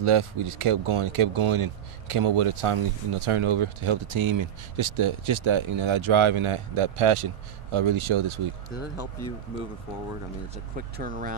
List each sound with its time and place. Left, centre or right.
0.0 s speech: right
10.5 s speech: centre